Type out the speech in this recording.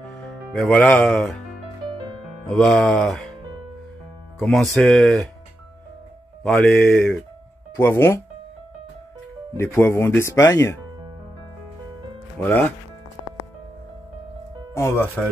Ben voilà, on va commencer par les poivrons, les poivrons d'Espagne. Voilà. On va faire.